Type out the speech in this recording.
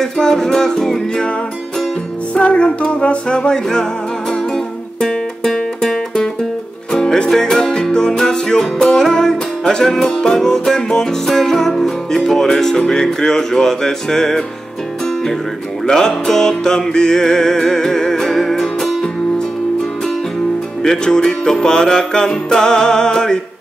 Va a rajuñar, salgan todas a bailar. Este gatito nació por ahí, allá en los pagos de Montserrat, y por eso bien criollo ha de ser, negro y mulato también. Bien churito para cantar y